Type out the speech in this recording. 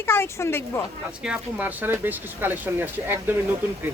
Collection দেখবো। আজকে আপু মার্শালের বেশ কিছু কালেকশন নিয়ে আসছি, একদমই নতুন প্রিন্ট।